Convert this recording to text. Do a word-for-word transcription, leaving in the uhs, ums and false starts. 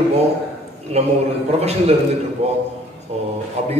இருப்போம், நம்ம ஒரு ப்ரொஃபஷனில் இருந்துட்டு இருப்போம். அப்படி.